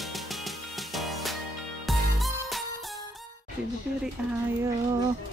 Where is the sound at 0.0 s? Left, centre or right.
Centre.